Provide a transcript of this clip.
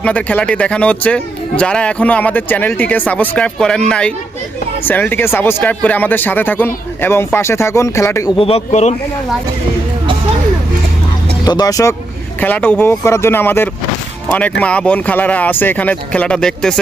আপনাদের খেলাটি দেখানো হচ্ছে। যারা এখনও আমাদের চ্যানেলটিকে সাবস্ক্রাইব করেন নাই, চ্যানেলটিকে সাবস্ক্রাইব করে আমাদের সাথে থাকুন এবং পাশে থাকুন, খেলাটি উপভোগ করুন। তো দর্শক, খেলাটা উপভোগ করার জন্য আমাদের অনেক মা বোন খালারা আছে এখানে, খেলাটা দেখতেছে।